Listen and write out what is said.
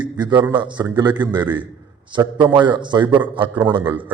വിതരണ ശൃംഖലയ്ക്കും നേരെ ശക്തമായ സൈബർ ആക്രമണങ്ങൾ.